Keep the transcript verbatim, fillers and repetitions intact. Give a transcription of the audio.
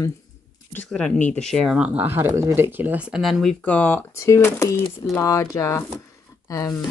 Just because I don't need the sheer amount that I had, it was ridiculous. And then we've got two of these larger um,